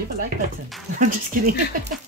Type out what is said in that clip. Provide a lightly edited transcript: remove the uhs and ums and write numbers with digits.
Leave a like button. I'm just kidding.